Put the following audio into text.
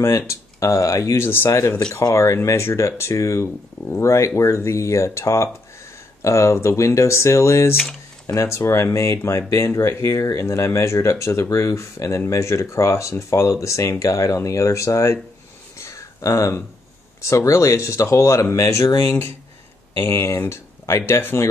I used the side of the car and measured up to right where the top of the windowsill is, and that's where I made my bend right here, and then I measured up to the roof and then measured across and followed the same guide on the other side. So really it's just a whole lot of measuring, and I definitely